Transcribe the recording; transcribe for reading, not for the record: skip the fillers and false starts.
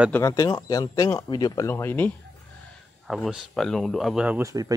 Tukang tengok yang tengok video Pak Long hari ni. Harvest Pak Long duduk harvest-harvest pagi-pagi.